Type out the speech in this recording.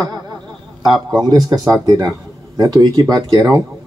आप कांग्रेस का साथ देना। मैं तो एक ही बात कह रहा हूं।